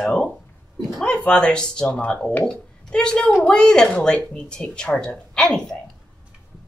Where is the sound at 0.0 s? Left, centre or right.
Centre.